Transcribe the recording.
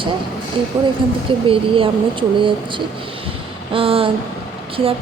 এরপর এখান থেকে বেরিয়ে আমরা চলে যাচ্ছি। খিদা।